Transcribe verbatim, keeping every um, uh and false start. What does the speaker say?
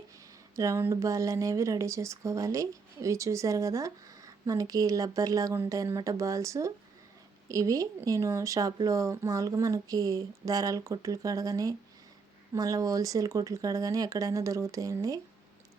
Round ball అనేవి ready చేసుకోవాలి. ఇవి చూసారు కదా, మనకి లబ్బర్ లాగా ఉంటాయి అన్నమాట బాల్స్. ఇవి నేను షాప్లో మామూలుగా మనకి దారాల కొట్లు కాడ కానీ మళ్ళీ హోల్సేల్ కొట్లు కాడ కానీ ఎక్కడైనా దొరుకుతాయండి.